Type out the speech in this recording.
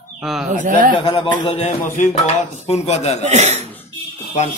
हाँ। जब देखला बाबू साहब जो है मशीन पर तो फोन कर देला। 5।